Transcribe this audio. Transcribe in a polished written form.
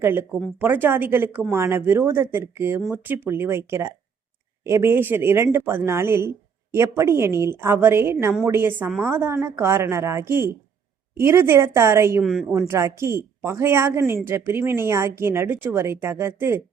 களுக்கும் புறஜாதிகளுக்குமான விரோதத்திற்கு முற்றுப்புள்ளி வைக்கிறார். எபேசியர் 2:14 எப்படியெனில் அவரே நம்முடைய சமாதான காரணராகி இருதிறத்தாரையும் ஒன்றாக்கி பகையாக நின்ற பிரிவினையாகிய நடுச்சுவரை தகர்த்து.